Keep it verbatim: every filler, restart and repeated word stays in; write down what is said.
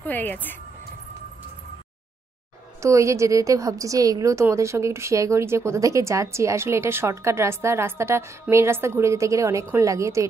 হয়ে গেছে। তো এই যে যেতে যেতে ভাবছি যে এগুলো তোমাদের সঙ্গে একটু শেয়ার করি যে কোথা থেকে যাচ্ছি। আসলে এটা শর্টকাট রাস্তা, রাস্তাটা মেন রাস্তা ঘুরে যেতে গেলে অনেকক্ষণ লাগে, তো।